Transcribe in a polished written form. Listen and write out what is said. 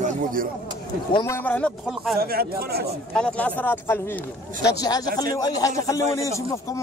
المدير. والمهم راه هنا تدخل القناة، قناة العصر تلقى الفيديو. كانت شي حاجة خليو اي حاجة خليوها لي نشوفها في.